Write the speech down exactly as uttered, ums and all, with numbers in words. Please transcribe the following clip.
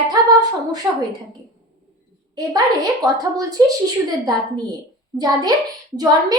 ব্যথা বা সমস্যা হয়ে থাকে। এবারে কথা বলছি শিশুদের দাঁত নিয়ে, যাদের জন্মের।